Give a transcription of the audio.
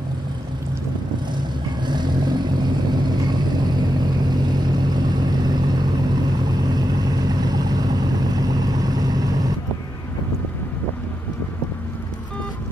(no speech)